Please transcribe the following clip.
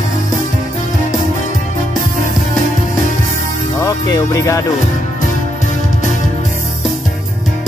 Oke, obrigadu.